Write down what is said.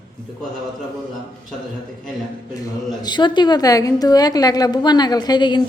একটু কথাবার্তা বললাম, সাথে সাথে খাইলাম, বেশ ভালো লাগে। সত্যি কথা, কিন্তু একলা একলা বোবা নাগাল খাইতে কিন্তু।